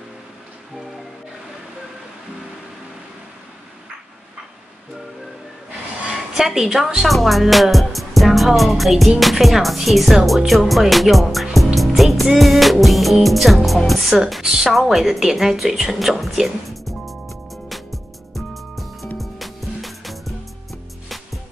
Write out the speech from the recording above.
现在底妆上完了，然后已经非常有气色，我就会用这支501正红色，稍微的点在嘴唇中间。